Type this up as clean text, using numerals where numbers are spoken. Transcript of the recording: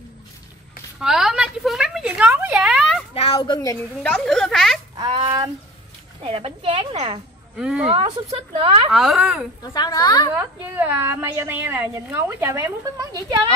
Trời ơi, mai chị Phương bán cái gì ngon quá vậy? Đâu, cưng nhìn cưng đón thử coi Phát. À, này là bánh tráng nè. Ừ. Có xúc xích nữa. Ừ. Rồi sao nữa? Ớt với mayonnaise nè, nhìn ngon quá trời, mà em không biết món gì hết trơn á.